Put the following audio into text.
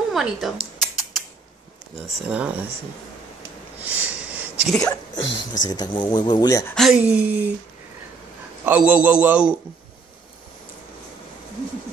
Un monito. No sé nada, sí. Chiquitica. Parece que está como muy huevulea. ¡Ay! ¡Au, au, au, au!